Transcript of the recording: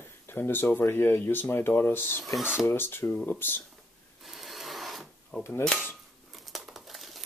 Turn this over here, use my daughter's pink scissors to, oops, open this.